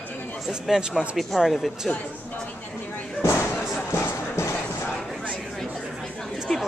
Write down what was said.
This bench must be part of it too. These people